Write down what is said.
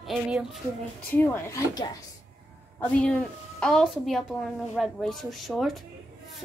Ambulance Review 2, I guess. I'll also be uploading a Red Racer short.